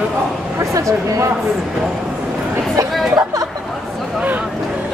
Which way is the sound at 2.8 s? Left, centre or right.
Right.